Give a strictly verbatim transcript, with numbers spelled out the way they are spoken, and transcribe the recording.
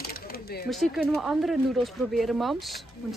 Misschien kunnen we andere noedels proberen, mams. Want